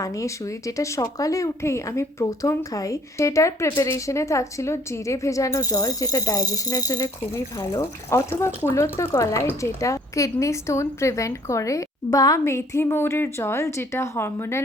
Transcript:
বানিয়ে শুই, যেটা সকালে উঠেই আমি প্রথম খাই। সেটার প্রিপারেশনে থাকছিল জিরে ভেজানো জল, যেটা ডাইজেশনের জন্য খুবই ভালো, অথবা কুলত্থ কলাই, যেটা kidney stone prevent করে, বা মেথি মৌরির জল, যেটা হরমোনাল।